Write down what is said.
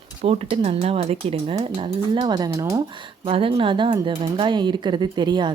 போட்டுட்டு நல்லா வதக்கிடுங்க. நல்லா வதங்கணும். வதங்கினா தான் அந்த வெங்காயம் இருக்கிறது தெரியாது.